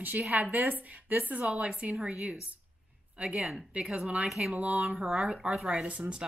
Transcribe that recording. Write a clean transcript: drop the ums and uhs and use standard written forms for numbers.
She had this. This is all I've seen her use. Again, because when I came along, her arthritis and stuff.